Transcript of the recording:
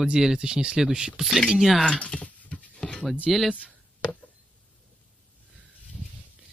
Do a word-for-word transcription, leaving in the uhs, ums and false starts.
Владелец, точнее, следующий после меня владелец.